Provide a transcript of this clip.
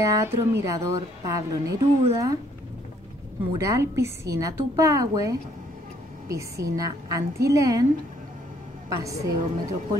Teatro Mirador Pablo Neruda, Mural Piscina Tupahue, Piscina Antilén, Paseo Metropolitano.